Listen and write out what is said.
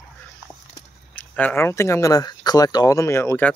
And I don't think I'm going to collect all of them. You know, we got